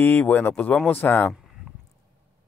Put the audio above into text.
Y bueno, pues vamos a